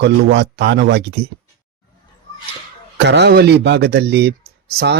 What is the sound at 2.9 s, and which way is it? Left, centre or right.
Speech, right.